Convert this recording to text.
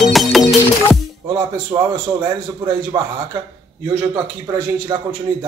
Olá pessoal, eu sou o Lelis do Por Aí de Barraca e hoje eu tô aqui pra gente dar continuidade.